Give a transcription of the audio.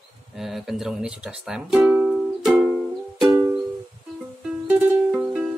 Kencrung ini sudah stem.